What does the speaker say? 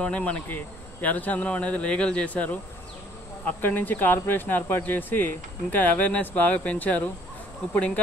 మనకి ఎర్రచందనం అనేది లీగల్ చేశారు. అక్కడి నుంచి కార్పొరేషన్ ఏర్పాటు చేసి ఇంకా అవేర్నెస్ బాగా పెంచారు. ఇప్పుడు ఇంకా.